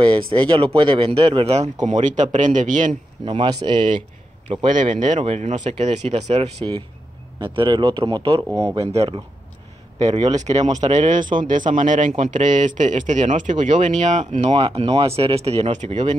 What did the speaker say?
Pues ella lo puede vender, ¿verdad? Como ahorita prende bien, nomás lo puede vender, o no sé qué decide hacer, si meter el otro motor o venderlo. Pero yo les quería mostrar eso. De esa manera encontré este diagnóstico. Yo venía no a hacer este diagnóstico, yo venía